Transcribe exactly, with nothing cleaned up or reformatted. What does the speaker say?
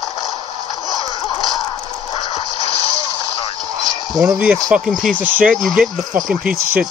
You wanna be a fucking piece of shit? You get the fucking piece of shit.